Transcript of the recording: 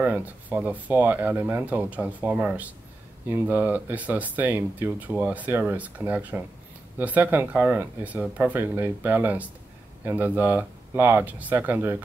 Current for the four elemental transformers is the same due to a series connection. The second current is perfectly balanced, and the large secondary.